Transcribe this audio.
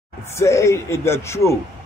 Say the truth.